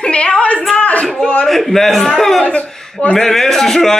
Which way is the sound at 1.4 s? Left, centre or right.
Centre.